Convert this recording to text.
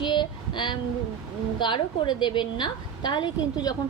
গাঢ় করে দেবেন না, তাহলে কিন্তু যখন